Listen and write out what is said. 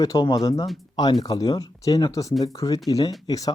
Kuvvet olmadığından aynı kalıyor. C noktasındaki kuvvet ile eksi